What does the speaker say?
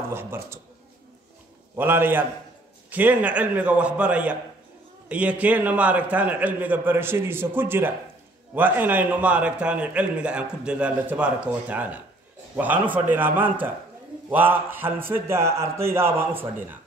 Waxbarto walaalayaal, keenna cilmiga waxbaraya iyo keenna maaragtaana cilmiga barashadiisa ku jira, waa inaynu maaragtaana cilmiga aan ku dadaalno tabaaraka wa tacaala. Waxaan u fadhinaa maanta waa xalfadda ardaydaa baan u fadhinaa.